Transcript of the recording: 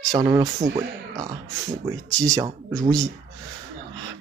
象征着富贵啊，富贵吉祥如意。